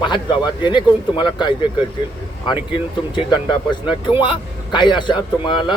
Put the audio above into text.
पाहत जावा, जेणेकरून तुम्हाला कायदे कळतील. आणखीन तुमची दंडापासनं किंवा काही अशा तुम्हाला.